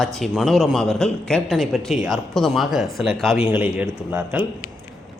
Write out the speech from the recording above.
ஆச்சி மனோரமா அவர்கள் கேப்டனை பற்றி அற்புதமாக சில காவியங்களை எடுத்துள்ளார்கள்.